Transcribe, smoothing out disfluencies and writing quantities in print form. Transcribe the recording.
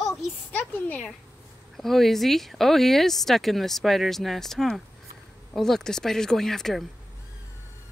Oh, he's stuck in there. Oh, is he? Oh, he is stuck in the spider's nest, huh? Oh, look, the spider's going after him.